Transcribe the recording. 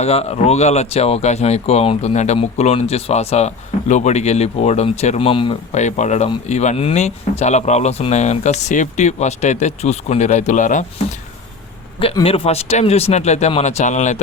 బాగా రోగాలు వచ్చే అవకాశం ఎక్కువ ఉంటుంది. అంటే ముక్కులో నుంచి శ్వాస లోపలికి వెళ్ళిపోవడం, చర్మంపై పడడం, ఇవన్నీ చాలా ప్రాబ్లమ్స్ ఉన్నాయి కనుక సేఫ్టీ ఫస్ట్ అయితే చూసుకోండి రైతులారా. ఓకే, మీరు ఫస్ట్ టైం చూసినట్లయితే మన ఛానల్ అయితే